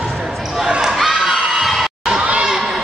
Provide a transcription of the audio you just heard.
She starts.